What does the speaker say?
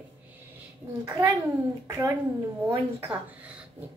Кронька.